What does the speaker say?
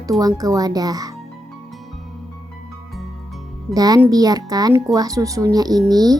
Tuang ke wadah. Dan biarkan kuah susunya ini